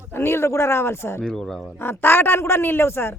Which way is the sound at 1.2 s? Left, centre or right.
Centre.